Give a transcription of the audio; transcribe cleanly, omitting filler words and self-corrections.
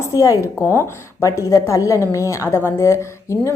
ஆசையாக இருக்கும். பட் இதை தள்ளணுமே, அதை வந்து இன்னும்.